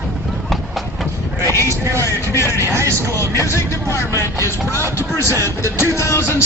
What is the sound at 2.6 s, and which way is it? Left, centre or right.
Speech, right.